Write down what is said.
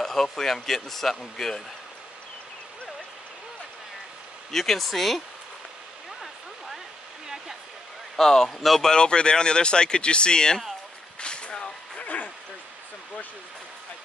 Hopefully I'm getting something good. Ooh, it looks cool in there. You can see? Yeah, somewhat. I mean, I can't see the door. Oh, no, but over there on the other side, could you see in? No. Well, there's some bushes.